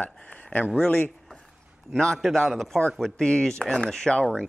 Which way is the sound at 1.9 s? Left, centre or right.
Centre.